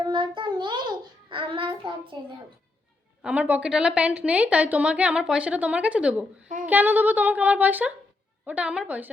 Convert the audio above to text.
তোমার তো নেই, আমার কাছে দাও। আমার পকেটওয়ালা প্যান্ট নেই, তাই তোমাকে আমার পয়সাটা তোমার কাছে দেবো? হ্যাঁ। কেন দেবো তোমাকে আমার পয়সা? ওটা আমার পয়সা।